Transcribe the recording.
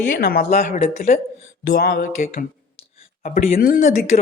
நம்ம அல்லாஹ்விடத்தில் துஆவை கேட்கணும். அப்படி என்ன திக்ரை?